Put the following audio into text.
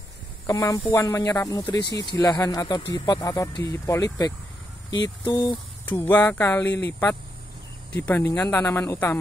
Kemampuan menyerap nutrisi di lahan atau di pot atau di polybag itu 2 kali lipat dibandingkan tanaman utama.